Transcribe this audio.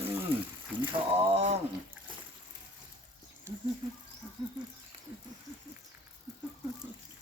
ถุงทอง